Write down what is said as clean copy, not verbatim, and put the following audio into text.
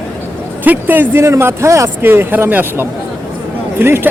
ঠিক 23 দিনের মাথায় আজকে হেরামে আসলাম। ফিলিংসটা।